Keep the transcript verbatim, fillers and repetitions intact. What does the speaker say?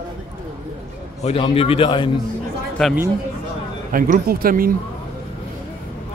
Heute haben wir wieder einen Termin, einen Grundbuchtermin.